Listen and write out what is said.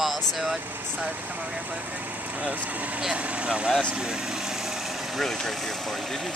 So I decided to come over here and play with her. Oh, that's cool. Yeah. Now, last year, really great year for you. Did you